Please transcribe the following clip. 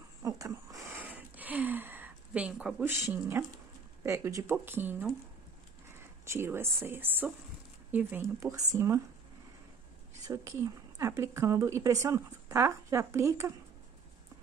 Outra mão. Venho com a buchinha, pego de pouquinho, tiro o excesso e venho por cima isso aqui, aplicando e pressionando, tá? Já aplica.